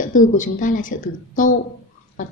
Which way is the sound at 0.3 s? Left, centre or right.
Left.